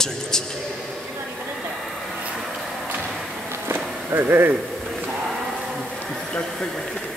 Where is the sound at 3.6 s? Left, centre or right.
Right.